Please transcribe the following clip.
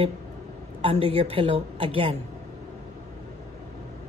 Under your pillow again.